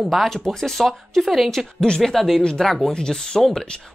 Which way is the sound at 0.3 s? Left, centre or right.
Centre.